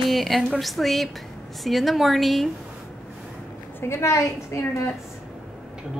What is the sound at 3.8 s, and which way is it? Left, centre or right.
Speech, left.